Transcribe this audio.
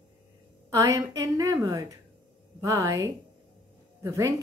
I am enamored by the